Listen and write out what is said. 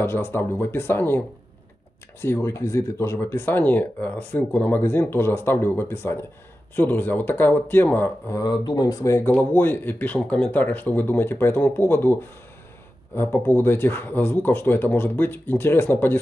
Же оставлю в описании. Все его реквизиты тоже в описании. Ссылку на магазин тоже оставлю в описании. Все, друзья, вот такая вот тема. Думаем своей головой и пишем в комментариях, что вы думаете по этому поводу. По поводу этих звуков, что это может быть. Интересно.